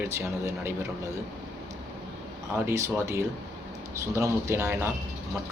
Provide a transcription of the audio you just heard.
நிகழ்ச்சியானது நடைபெறவுள்ளது. ஆடி சுவாதியில் சுந்தரமூர்த்தி நாயனார் மற்றும்.